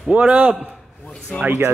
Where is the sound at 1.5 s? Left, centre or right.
Right.